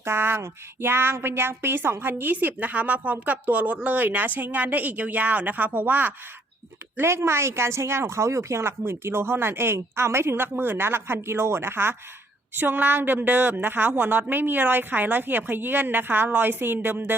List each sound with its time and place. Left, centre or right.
0.0 s a woman's voice: right
6.9 s a woman's voice: right